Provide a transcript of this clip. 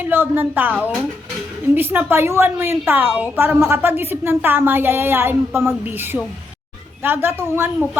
Yung loob ng tao. Imbis na payuhan mo yung tao para makapag-isip ng tama, yayayain mo pa magbisyo. Gagatungan mo pa.